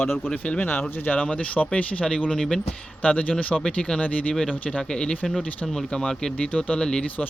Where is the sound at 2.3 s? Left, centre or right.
Centre.